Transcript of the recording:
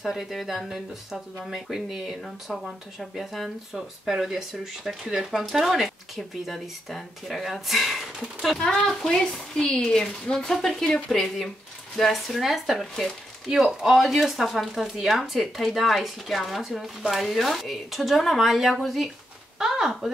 Starete vedendo indossato da me, quindi non so quanto ci abbia senso. Spero di essere riuscita a chiudere il pantalone. Che vita di stenti, ragazzi. Ah, questi non so perché li ho presi, devo essere onesta, perché io odio sta fantasia. Se tie-dye si chiama, se non sbaglio. E c'ho già una maglia così. Ah,